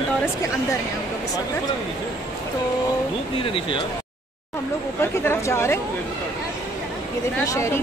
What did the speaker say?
Taurus के अंदर हैं हम लोग इस वक्त। तो धूप नहीं रही नीचे यार। हम लोग ऊपर की तरफ जा रहे हैं। ये देखें शेयरिंग।